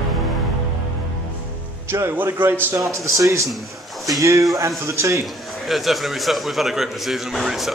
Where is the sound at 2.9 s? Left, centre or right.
Right.